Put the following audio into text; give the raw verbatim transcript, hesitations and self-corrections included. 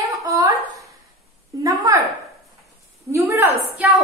और number numerals क्या।